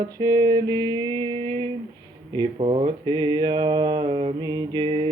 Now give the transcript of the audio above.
আছে লীন। এ পথে আমি যে।